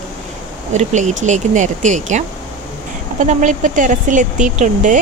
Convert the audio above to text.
ഒരു പ്ലേറ്റിലേക്ക് നിരത്തി വയ്ക്കാം. അപ്പോൾ നമ്മളിപ്പോൾ ടെറസിലെത്തിയിട്ടുണ്ട്.